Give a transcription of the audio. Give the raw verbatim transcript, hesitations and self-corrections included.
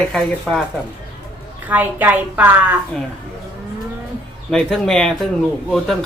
ไข่ไก่ปลาซ้ ไข่ไก่ปลา ำเออ ในทั้งแม่ทั้งลูกโอ้ทั้ง